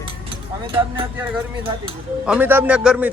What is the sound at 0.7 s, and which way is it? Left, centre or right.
Speech, centre.